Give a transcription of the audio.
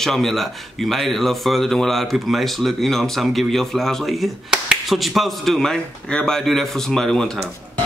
Show me a lot. You made it a little further than what a lot of people made. So look, you know what I'm saying? I'm giving you your flowers while you here. That's what you're supposed to do, man. Everybody do that for somebody one time.